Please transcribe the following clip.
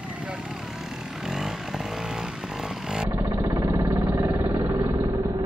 (no speech)